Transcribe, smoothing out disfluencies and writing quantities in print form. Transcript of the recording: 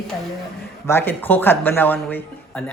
બાકી ખોખા જ બનાવવાનું હોય. અને.